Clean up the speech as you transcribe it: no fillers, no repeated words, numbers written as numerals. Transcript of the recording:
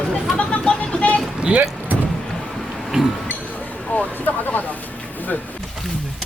가방만 꺼내도 돼? 예. 어, 진짜 가져가자. 근데.